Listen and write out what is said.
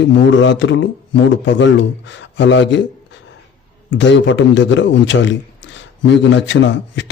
3 రాత్రులు 3 పగళ్ళు అలాగే దైవపటం దగ్గర ఉంచాలి. మీకు నచ్చిన ఇష్ట.